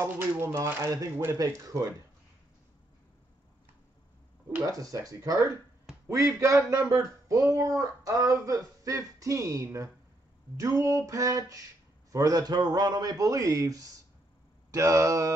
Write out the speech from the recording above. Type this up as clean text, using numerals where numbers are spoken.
Probably will not. I think Winnipeg could. Ooh, that's a sexy card. We've got numbered 4 of 15. Dual patch for the Toronto Maple Leafs,